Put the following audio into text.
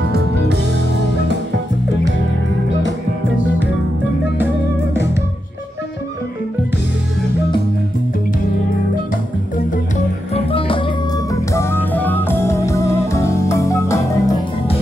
(no speech)